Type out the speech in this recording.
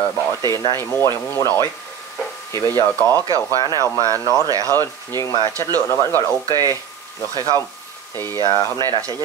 Bỏ tiền ra thì mua thì không mua nổi. Thì bây giờ có cái ổ khóa nào mà nó rẻ hơn nhưng mà chất lượng nó vẫn gọi là ok được hay không? Thì hôm nay Đạt sẽ giới